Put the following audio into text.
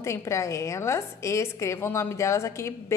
Para elas e escrevam o nome delas aqui.